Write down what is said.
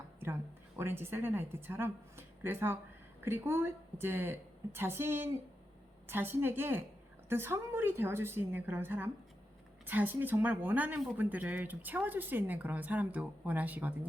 이런 오렌지 셀레나이트처럼. 그래서 그리고 이제 자신에게 어떤 선물이 되어줄 수 있는 그런 사람, 자신이 정말 원하는 부분들을 좀 채워줄 수 있는 그런 사람도 원하시거든요.